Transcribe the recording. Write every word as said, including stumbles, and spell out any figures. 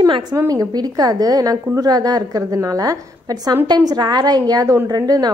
Maximum இங்கே பிடிக்காது, ஏன்னா குளிராக தான் இருக்கிறதுனால. பட் சம்டைம்ஸ் ரேராக எங்கேயாவது ஒன்று ரெண்டு நான்.